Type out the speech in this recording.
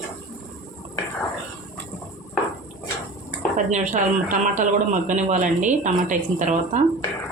10 నిమిషాలు టమాటాలు కూడా మగ్గనివ్వాలండి. టమాటా వేసిన తర్వాత.